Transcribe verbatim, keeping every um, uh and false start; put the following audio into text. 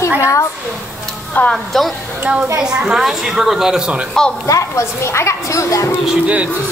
Came out. Um, don't know this is Who got the mine. cheeseburger with lettuce on it? Oh, that was me. I got two of them. Yes, you did.